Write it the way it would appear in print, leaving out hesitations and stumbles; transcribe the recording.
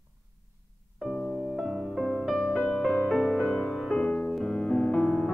(no speech)